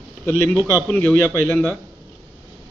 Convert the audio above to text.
तर लिंबू कापून घेऊया पहिल्यांदा.